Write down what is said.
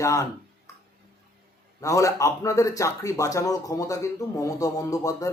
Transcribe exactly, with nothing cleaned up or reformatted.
যান, না হলে আপনাদের চাকরি বাঁচানোর ক্ষমতা কিন্তু মমতা বন্দ্যোপাধ্যায়ের।